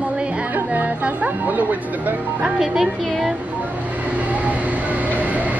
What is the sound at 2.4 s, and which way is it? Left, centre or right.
Speech, centre.